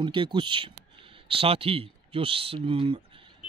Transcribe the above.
उनके कुछ साथी जो।